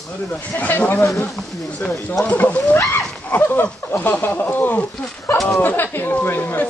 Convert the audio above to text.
Hele poenget med.